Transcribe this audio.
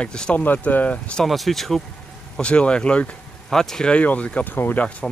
De standaard fietsgroep was heel erg leuk. Hard gereden, want ik had gewoon gedacht van.